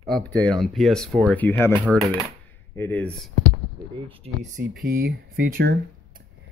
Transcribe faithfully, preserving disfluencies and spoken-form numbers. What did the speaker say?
Update on P S four, if you haven't heard of it. It is the H D C P feature.